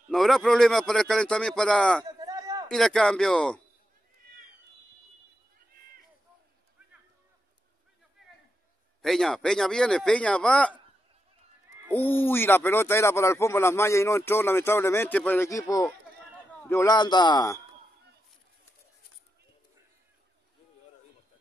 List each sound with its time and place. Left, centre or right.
0.1 s a man's voice: centre
2.0 s a sound: centre
2.7 s a man's voice: centre
9.0 s a man's voice: centre
11.9 s speech: centre